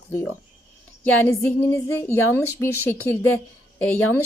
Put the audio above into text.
Yani zihninizi yanlış bir şekilde yanlış